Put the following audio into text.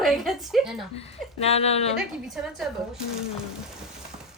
হয়ে গেছি। না না না। এটা কি বিছানার চাদর?